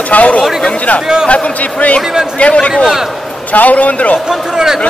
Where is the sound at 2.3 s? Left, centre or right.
Left.